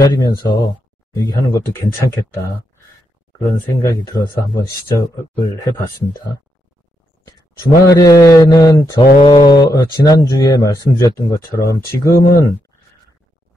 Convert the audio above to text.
기다리면서 얘기하는 것도 괜찮겠다. 그런 생각이 들어서 한번 시작을 해봤습니다. 주말에는 지난주에 말씀드렸던 것처럼 지금은